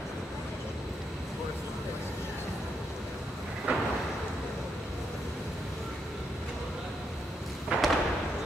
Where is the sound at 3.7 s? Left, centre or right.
Centre.